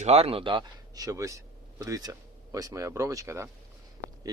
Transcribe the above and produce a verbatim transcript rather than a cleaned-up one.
Гарно, да, щоб ось, подивіться, ось моя бровочка, да?